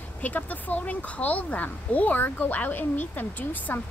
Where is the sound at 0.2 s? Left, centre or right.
Left.